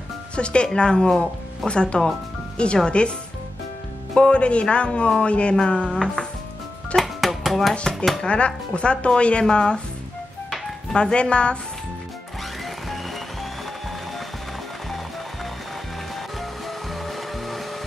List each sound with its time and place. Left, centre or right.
0.4 s speech: left
4.1 s speech: left
5.9 s music: centre
7.0 s music: centre
7.9 s speech: centre
8.3 s speech: left
10.9 s speech: left
12.6 s music: centre
16.3 s music: centre